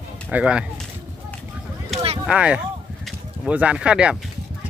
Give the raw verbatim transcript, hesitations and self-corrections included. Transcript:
Đây các bạn này. Ai bộ dàn khá đẹp.